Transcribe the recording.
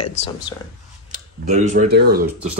So I'm sorry. Those right there, or the